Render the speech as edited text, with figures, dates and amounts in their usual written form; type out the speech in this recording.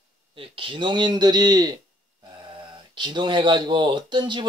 귀농인들이 귀농해가지고 어떤 집을